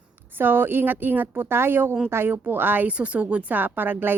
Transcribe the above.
So, ingat-ingat po tayo kung tayo po ay susugod sa paragliding.